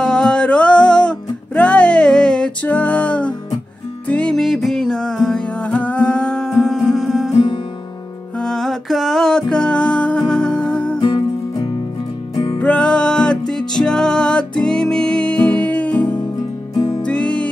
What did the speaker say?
गाह्रो रहेछ तिमी बिना यहाँ आँखाका प्रतीक्षा तिमी।